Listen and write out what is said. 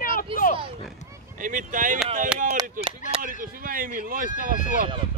Ei mitään, ei mitään, hyvä odotus, hyvä odotus, hyvä Emil, loistava suora.